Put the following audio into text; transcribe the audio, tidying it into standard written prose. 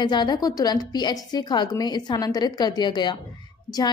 शहजादा को तुरंत PHC खाग में स्थानांतरित कर दिया गया, जहां।